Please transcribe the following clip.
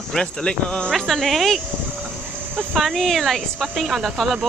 Rest the leg. Rest the leg? So funny, like squatting on the toilet bowl.